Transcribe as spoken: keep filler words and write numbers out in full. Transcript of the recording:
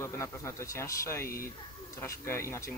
Byłoby na pewno to cięższe i troszkę inaczej.